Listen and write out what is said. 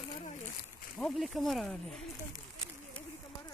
Облика морали.